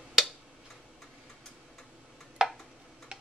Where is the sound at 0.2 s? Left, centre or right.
Centre.